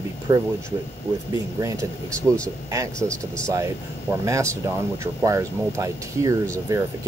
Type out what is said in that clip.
Be privileged with being granted exclusive access to the site, or Mastodon, which requires multi-tiers of verification.